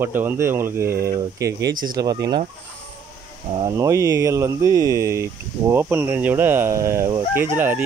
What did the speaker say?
But வந்து உங்களுக்கு gauge சைஸில் பார்த்தீங்கன்னா நோய்கள் வந்து ஓப்பன் ரேஞ்சை விட கேஜில் அதிகம்.